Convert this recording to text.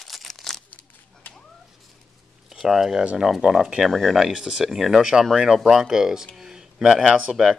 Sorry, guys. I know I'm going off camera here. Not used to sitting here. Knowshon Moreno, Broncos. Matt Hasselbeck,